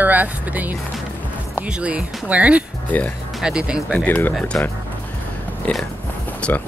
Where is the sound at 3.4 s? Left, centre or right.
Centre.